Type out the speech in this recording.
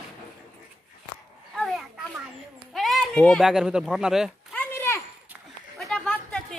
ও ব্যাগের ভিতর ভর না রে। ওটা।